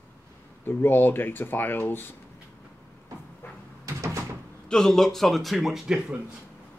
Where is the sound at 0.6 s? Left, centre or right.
Left.